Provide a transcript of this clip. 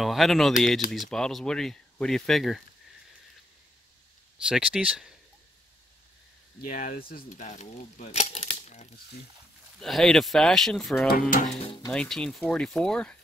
I don't know the age of these bottles. What do you figure? 60s? Yeah, this isn't that old, but The height of fashion from 1944.